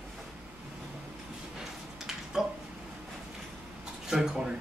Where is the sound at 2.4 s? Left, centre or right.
Centre.